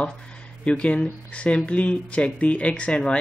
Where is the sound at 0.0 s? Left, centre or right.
Left.